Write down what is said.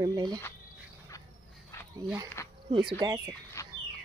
Leile. Ya, ni sukai ase.